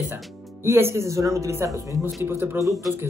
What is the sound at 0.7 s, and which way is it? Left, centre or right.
Speech, right.